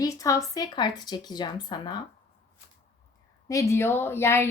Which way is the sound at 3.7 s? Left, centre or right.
Centre.